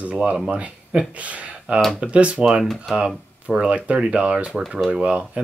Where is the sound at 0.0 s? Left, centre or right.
Right.